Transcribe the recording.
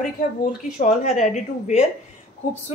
है, वूल की शॉल है, ready to where, खूबसूरत।